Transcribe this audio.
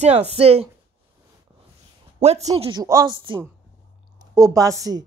See am say wetin Juju Austin Obasi.